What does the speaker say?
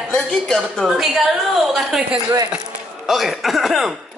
Logika betul. Logika lu, bukan logika gue. Oke.